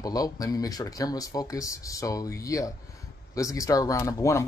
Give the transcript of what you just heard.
Below. Let me make sure the camera is focused. So yeah, let's get started with round number one. I'm